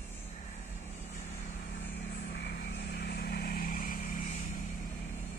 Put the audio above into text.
(no speech)